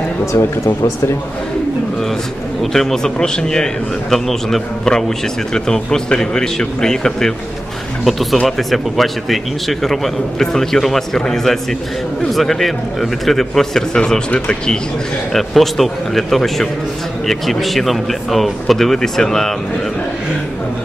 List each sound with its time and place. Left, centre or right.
0.2 s speech: left
2.6 s a man's voice: centre
8.0 s speech: centre
15.3 s speech: centre